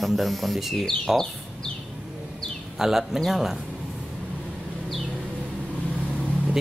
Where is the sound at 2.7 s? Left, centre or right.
Centre.